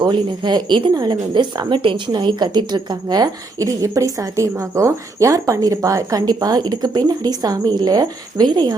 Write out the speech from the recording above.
போலினக இதனால வந்து செம டென்ஷன் ஆகி கத்திட்டு இருக்காங்க. இது எப்படி சாத்தியமாகும்? யார் பண்ணிருப்பா? கண்டிப்பா இதுக்கு பின்னாடி சாமி இல்லை, வேற.